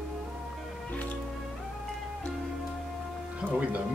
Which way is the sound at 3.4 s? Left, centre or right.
Right.